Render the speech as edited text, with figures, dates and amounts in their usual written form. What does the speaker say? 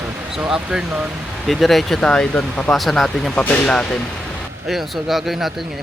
So after nun, didiretso tayo doon. Papasa natin yung papel natin. Ayun, so gagawin natin ngayon.